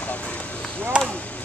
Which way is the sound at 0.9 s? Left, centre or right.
Centre.